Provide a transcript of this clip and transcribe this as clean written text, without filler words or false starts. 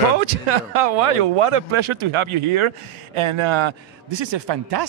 Coach, how are you? What a pleasure to have you here. And this is a fantastic.